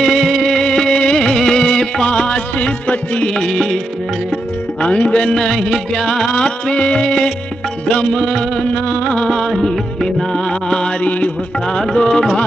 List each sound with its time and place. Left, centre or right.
0.0 s music: centre
0.7 s music: left
1.0 s music of bollywood: left
2.0 s music: left
3.3 s music: centre
4.8 s music: left
5.3 s music: left
6.3 s music: left
10.3 s music: left